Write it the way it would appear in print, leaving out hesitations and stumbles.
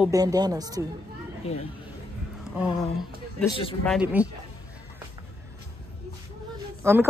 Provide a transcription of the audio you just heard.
Bandanas too. Yeah. This just reminded me. Let me